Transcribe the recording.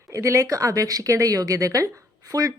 ഇതിലേക്ക് അപേക്ഷിക്കേണ്ട യോഗ്യതകൾ ഫുൾ.